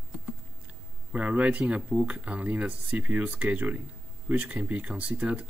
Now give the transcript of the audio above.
We are writing a book on Linux CPU scheduling, which can be considered